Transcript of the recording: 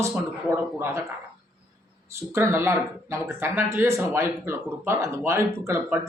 Investment போடக்கூடாத காலம். சுக்கிரன் நல்லா இருக்கு, நமக்கு தன்னாட்டிலேயே சில வாய்ப்புகளை கொடுப்பார். அந்த வாய்ப்புகளை பட்டு.